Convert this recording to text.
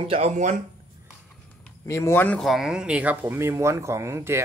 ผมจะเอาม้วน มีม้วนของนี่ครับผมมีม้วนของ J.